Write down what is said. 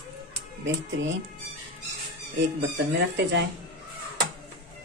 बेहतरीन एक बर्तन में रखते जाएं।